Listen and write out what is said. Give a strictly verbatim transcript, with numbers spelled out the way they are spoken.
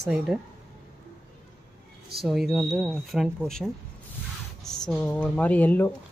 Side. So இது வந்து front portion. So ஒரு மாதிரி எல்லோ.